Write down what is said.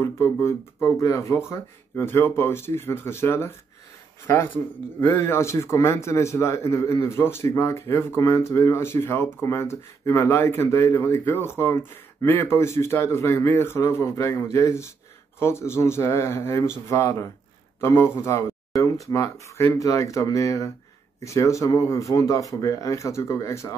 Populaire vlogger. Je bent heel positief, je bent gezellig. Vraag, willen jullie alsjeblieft commenten in de vlogs die ik maak? Heel veel commenten. Wil je me alsjeblieft helpen commenten? Wil je mij liken en delen? Want ik wil gewoon meer positiviteit overbrengen, meer geloof overbrengen. Want Jezus, God is onze hemelse Vader. Dat mogen we onthouden. Filmt, maar vergeet niet te liken, te abonneren. Ik zie je heel snel morgen een volgende dag weer. En ik ga natuurlijk ook extra.